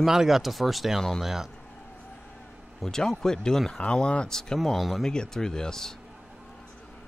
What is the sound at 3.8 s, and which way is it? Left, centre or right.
Speech, left.